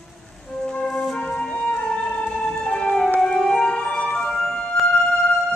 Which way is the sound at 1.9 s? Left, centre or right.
Centre.